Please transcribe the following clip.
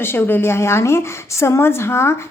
दर्शवलेली आहे आणि समज हा.